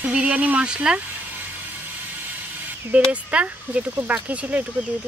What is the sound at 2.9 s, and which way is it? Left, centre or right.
Speech, centre.